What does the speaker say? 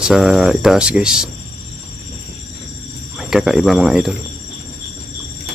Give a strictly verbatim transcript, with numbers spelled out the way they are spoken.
Sa itaas guys. May kakaiba mga idol.